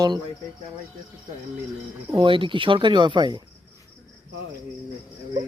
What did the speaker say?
Wifi চালাইতেছি তো MB নেই। ও, এটা কি সরকারি ওয়াইফাই? হয়, ওই।